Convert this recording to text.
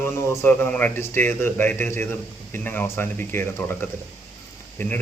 3 ദിവസമൊക്കെ നമ്മൾ അഡ്ജസ്റ്റ് ചെയ്ത് ഡയറ്റൊക്കെ ചെയ്ത് പിന്നെ അങ്ങ് അവസാനിപ്പിക്കുകയായിരുന്നു തുടക്കത്തിൽ. പിന്നീട്.